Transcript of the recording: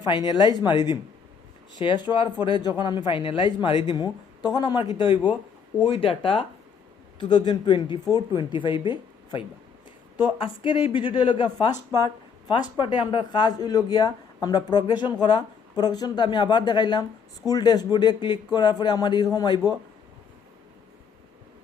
Finalise মারি দিম। শেষ হওয়ার পরে যখন আমি ফাইনালাইজ মারি দিমু, তখন আমার কিতা হইব? ওই ডাটা 2024-25-এ পাইবা। তো আজকের এই ভিডিওটা হইল গিয়া first part. First পার্টে আমরা কাজ হইল গিয়া আমরা প্রোগ্রেশন করা। প্রোগ্রেশনটা আমি আবার দেখাইলাম। স্কুল ড্যাশবোর্ডে ক্লিক করার পরে আমার এরকম আইব।